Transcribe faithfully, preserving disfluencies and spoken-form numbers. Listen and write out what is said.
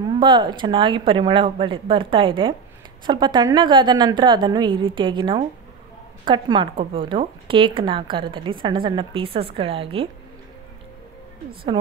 ತುಂಬ ಚೆನ್ನಾಗಿ ಪರಿಮಳ ಬರ್ತಾ ಇದೆ. ಸ್ವಲ್ಪ ತಣ್ಣಗಾದ ನಂತರ ಅದನ್ನು ಈ ರೀತಿಯಾಗಿ ನಾವು ಕಟ್ ಮಾಡ್ಕೋಬೋದು ಕೇಕ್ನ ಆಕಾರದಲ್ಲಿ ಸಣ್ಣ ಸಣ್ಣ ಪೀಸಸ್ಗಳಾಗಿ. ಸೊ.